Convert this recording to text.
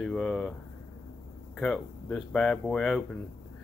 To cut this bad boy open.